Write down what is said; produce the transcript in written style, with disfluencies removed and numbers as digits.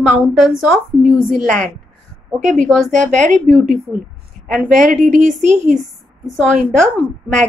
Mountains of New Zealand. Okay, because they are very beautiful. And where did he see? He saw in the